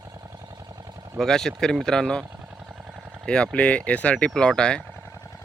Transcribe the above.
बघा शेतकरी मित्रांनो, हे आपले SRT plot आहे.